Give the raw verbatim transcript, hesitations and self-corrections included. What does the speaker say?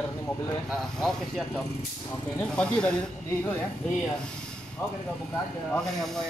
Ini mobil lo ya. Ah, oke siap, Cok. Oke, ini kunci udah di, di lo ya. Iya. Oke, tinggal buka aja. Oke, nih buka ya.